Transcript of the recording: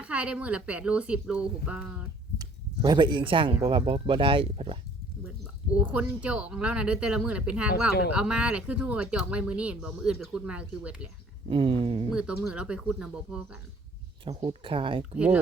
ขายได้มื้อละ 8 โล 10 โล โห ปาด ไว้ไปเองสั่ง บ่ว่าบ่ได้ เพิ่นว่า เบิดบ่ โอ้ คนจองแล้วนะเด้อ แต่ละมื้อน่ะเป็นทางว่าว แบบเอามาแหละ คือสมมุติว่าจองไว้มื้อนี้ เห็นบ่ มื้ออื่นไปขุดมาคือเบิดแหละ มื้อต่อมื้อเราไปขุดนะบ่พอกัน เจ้าขุดขาย เห็นแล้